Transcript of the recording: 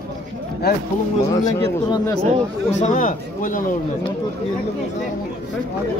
Ey, puling o'zing bilan ketib turgan narsa. U sana o'ylanaverma.